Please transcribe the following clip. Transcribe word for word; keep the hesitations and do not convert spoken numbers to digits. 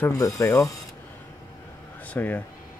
Seven minutes later. So yeah.